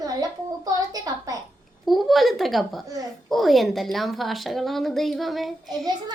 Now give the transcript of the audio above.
നല്ല പൂ പോലത്തെ കപ്പ. പൂ പോലത്തെ കപ്പ. ഓ, എന്തെല്ലാം ഭാഷകളാണ് ദൈവമേ. ഏകദേശം.